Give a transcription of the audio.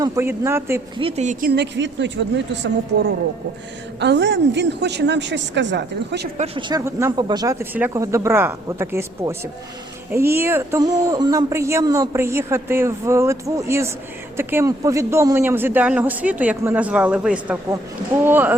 Поєднати квіти, які не квітнуть в одну й ту саму пору року. Але він хоче нам щось сказати. Він хоче в першу чергу нам побажати всілякого добра у такий спосіб. І тому нам приємно приїхати в Литву із таким повідомленням з ідеального світу, як ми назвали виставку. Бо